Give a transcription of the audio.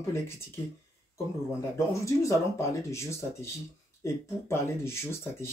On peut les critiquer comme le Rwanda. Donc aujourd'hui, nous allons parler de géostratégie. Et pour parler de géostratégie,